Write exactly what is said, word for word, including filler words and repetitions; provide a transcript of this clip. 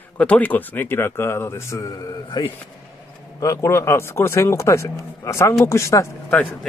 これトリコですね。キラーカードです。はい。あ、これは、あ、これ戦国大戦。あ、三国志大戦ね。